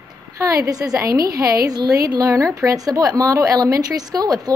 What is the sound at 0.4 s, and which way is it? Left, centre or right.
A woman's voice, right.